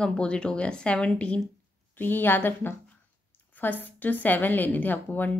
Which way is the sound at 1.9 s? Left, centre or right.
Left.